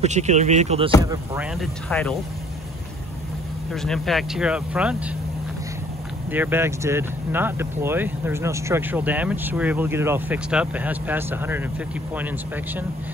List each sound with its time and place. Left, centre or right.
0.0 s speech: right
1.0 s speech: centre
3.7 s speech: centre
6.3 s speech: centre